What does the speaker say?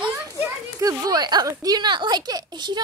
Good boy. Oh, do you not like it? You don't.